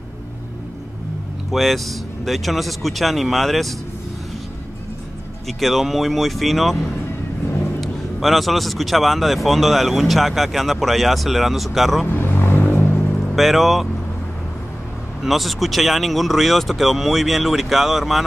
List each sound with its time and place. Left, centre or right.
1.5 s a man's voice: centre
5.5 s a man's voice: centre
12.1 s music: left
13.4 s a man's voice: centre
15.2 s a man's voice: centre